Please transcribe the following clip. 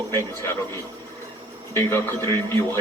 맹세하노니 내가 그들을 미워하여.